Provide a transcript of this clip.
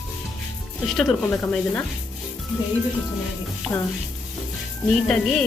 ಎಷ್ಟು ತುರ್ಕೊಬೇಕಮ್ಮ ಇದನ್ನು? ಬೇಯಬೇಕು ಚೆನ್ನಾಗಿ. ಹಾಂ, ನೀಟಾಗಿ.